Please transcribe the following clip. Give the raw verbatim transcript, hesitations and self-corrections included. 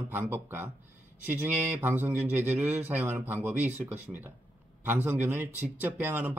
방법과 시중에 방선균 제제를 사용하는 방법이 있을 것입니다. 방선균을 직접 배양하는